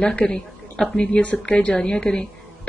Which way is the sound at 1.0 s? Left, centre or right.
Left.